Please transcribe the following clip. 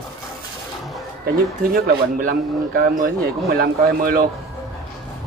Cái thứ nhất là hoành 15 k 20, thứ nhì cũng 15 k 20 luôn.